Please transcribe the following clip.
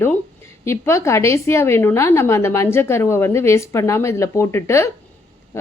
இப்போ கடைசியாக வேணும்னா நம்ம அந்த மஞ்சக்கருவை வந்து வேஸ்ட் பண்ணாமல் இதில் போட்டுட்டு.